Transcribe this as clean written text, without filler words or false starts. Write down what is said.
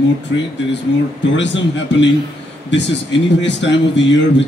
More trade, there is more tourism happening. This is anyways time of the year which